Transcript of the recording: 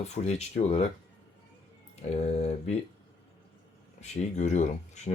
Full HD olarak bir şeyi görüyorum. Şimdi